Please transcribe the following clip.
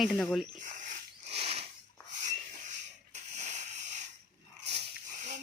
வாங்கிட்டு இருந்த கோழி.